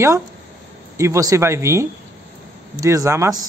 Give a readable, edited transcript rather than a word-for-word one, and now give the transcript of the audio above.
Ó, e você vai vir desamassar.